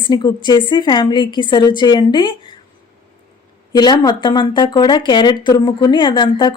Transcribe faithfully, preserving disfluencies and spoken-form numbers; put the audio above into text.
Cook చేసి ఫ్యామిలీకి serve చేయండి. ఇలా మొత్తం అంతా కూడా క్యారెట్ తురుముకుని అదంతా.